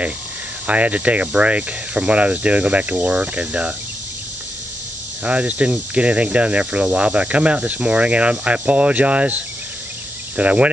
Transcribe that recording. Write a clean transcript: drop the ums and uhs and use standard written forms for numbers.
I had to take a break from what I was doing, go back to work, and I just didn't get anything done there for a little while. But I come out this morning, and I apologize that I went